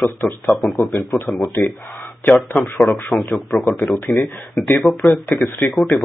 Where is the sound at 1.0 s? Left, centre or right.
Left.